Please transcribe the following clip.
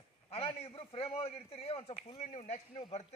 ಅಣ್ಣ, ನೀವಿಬ್ರು ಫ್ರೇಮ್ ಒಳಗೆ ಇರ್ತೀರಿ. ಒಂದ್ ಸ್ವಲ್ಪ ಫುಲ್ ನೀವು ನೆಕ್ಸ್ಟ್ ನೀವು ಬರ್ತೀರಿ.